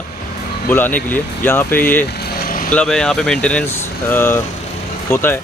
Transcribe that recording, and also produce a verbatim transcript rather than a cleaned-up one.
बुलाने के लिए। यहाँ पे ये क्लब है, यहाँ पे मेंटेनेंस होता है।